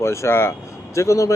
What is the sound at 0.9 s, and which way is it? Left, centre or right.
Speech, left.